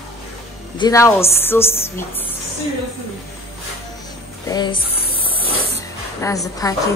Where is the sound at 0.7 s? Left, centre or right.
Centre.